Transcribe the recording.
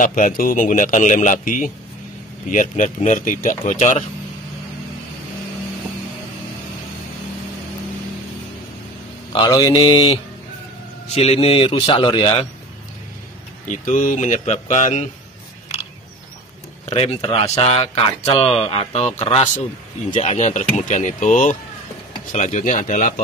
Kita bantu menggunakan lem lagi biar benar-benar tidak bocor. Kalau ini seal ini rusak lur ya, itu menyebabkan rem terasa kacel atau keras injakannya. Terus kemudian itu selanjutnya adalah.